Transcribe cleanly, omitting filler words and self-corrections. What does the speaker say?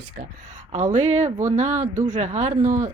Але вона дуже гарно.